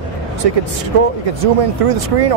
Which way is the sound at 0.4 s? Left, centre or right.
Right.